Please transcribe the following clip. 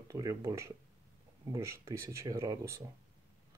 Больше 1000 градусов.